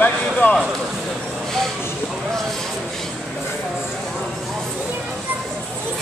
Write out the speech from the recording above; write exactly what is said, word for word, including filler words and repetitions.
Back to your guard.